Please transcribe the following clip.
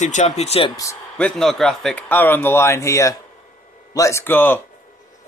Team Championships with no graphic are on the line here. Let's go.